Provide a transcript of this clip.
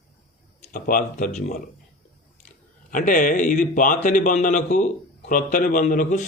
ఆ పాత తర్జుమాలో. అంటే ఇది పాత నిబంధనకు క్రొత్త నిబంధనకు.